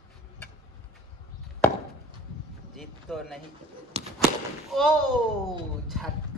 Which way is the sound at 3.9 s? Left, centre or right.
Centre.